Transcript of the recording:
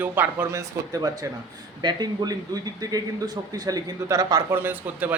কেউ পারফরমেন্স করতে পারছে না। ব্যাটিং বোলিং দুই দিক থেকেই কিন্তু শক্তিশালী, কিন্তু তারা পারফরমেন্স করতে পারছে।